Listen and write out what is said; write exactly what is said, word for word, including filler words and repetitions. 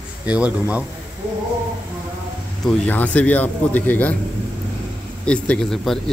एक बार घुमाओ तो यहाँ से भी आपको दिखेगा इस तरीके से। पर।